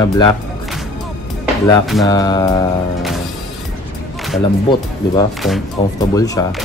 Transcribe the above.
Black na malambot, di ba? Comfortable siya.